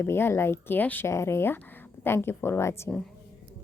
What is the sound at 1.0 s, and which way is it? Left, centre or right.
Speech, left.